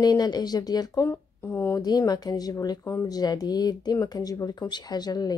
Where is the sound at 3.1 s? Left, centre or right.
Left.